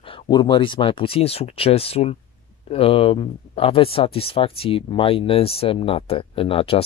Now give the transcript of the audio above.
Urmăriți mai puțin succesul, aveți satisfacții mai neînsemnate în această.